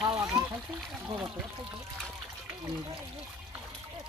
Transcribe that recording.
খাওয়া খাইছে, গোবর টোবর খাইছে।